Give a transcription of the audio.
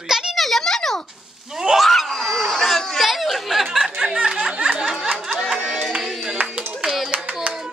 ¡Karina, la mano! ¡Gracias! Te dije. Que lo.